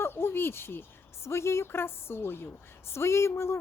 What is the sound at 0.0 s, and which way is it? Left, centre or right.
A woman's voice, left.